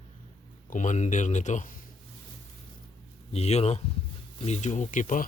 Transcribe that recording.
Commander nito. Yun oh. Medyo okay pa.